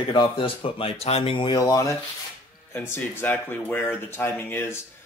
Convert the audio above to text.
Take it off this, put my timing wheel on it, and see exactly where the timing is.